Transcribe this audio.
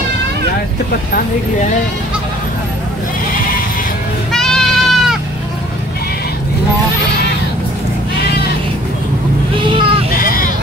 Ya, cepetan iki ya.